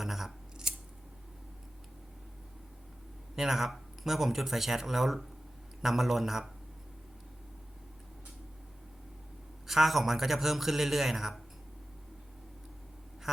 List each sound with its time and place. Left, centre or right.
0.0 s scissors: centre
0.7 s scissors: centre
3.3 s speech: centre
9.6 s speech: centre
13.3 s duck: centre